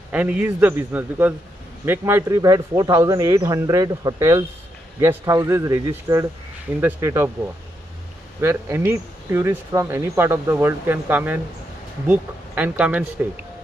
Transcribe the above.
And ease the business, because Make My Trip had 4,800 hotels, guest houses registered in the state of Goa, where any tourist from any part of the world can come and book and come and stay.